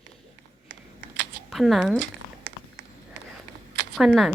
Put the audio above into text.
ผนัง